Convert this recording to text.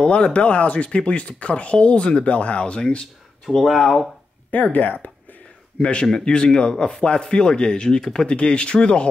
A lot of bell housings, people used to cut holes in the bell housings to allow air gap measurement using a flat feeler gauge, and you could put the gauge through the hole.